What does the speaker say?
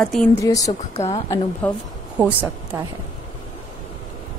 अतीन्द्रिय सुख का अनुभव हो सकता है।